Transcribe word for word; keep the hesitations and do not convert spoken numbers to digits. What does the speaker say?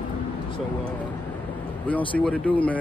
So uh, we gonna see what it do, man.